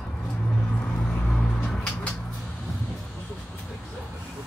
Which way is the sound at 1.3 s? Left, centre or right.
Centre.